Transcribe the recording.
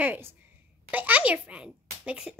But I'm your friend. Like.